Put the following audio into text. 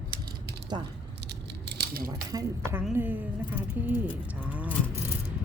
จ้ะ เดี๋ยววัดให้อีกครั้งหนึ่งนะคะพี่จ้า